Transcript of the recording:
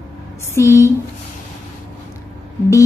C, D.